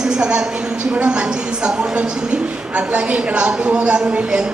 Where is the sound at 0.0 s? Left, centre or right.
Centre.